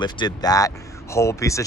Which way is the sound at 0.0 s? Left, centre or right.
Centre.